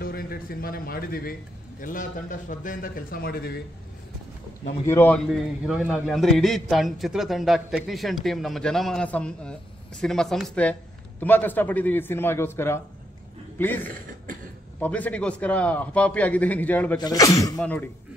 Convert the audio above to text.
Oriented ಸಿನಿಮಾನೇ ಮಾಡಿದ್ದೀವಿ. ಎಲ್ಲ ತಂಡ ಶ್ರದ್ಧೆಯಿಂದ ಕೆಲಸ ಮಾಡಿದ್ದೀವಿ. ನಮ್ಮ ಹೀರೋ ಆಗಲಿ, ಹೀರೋಯಿನ್ ಆಗಲಿ, ಅಂದರೆ ಇಡೀ ಚಿತ್ರತಂಡ, ಟೆಕ್ನಿಷಿಯನ್ ಟೀಮ್, ನಮ್ಮ ಜನಮನ ಸಿನಿಮಾ ಸಂಸ್ಥೆ ತುಂಬ ಕಷ್ಟಪಟ್ಟಿದ್ದೀವಿ ಸಿನಿಮಾಗೋಸ್ಕರ. ಪ್ಲೀಸ್, ಪಬ್ಲಿಸಿಟಿಗೋಸ್ಕರ ಹಪಾಪಿ ಆಗಿದ್ದೀವಿ ನಿಜ ಹೇಳ್ಬೇಕಂದ್ರೆ. ಸಿನಿಮಾ ನೋಡಿ.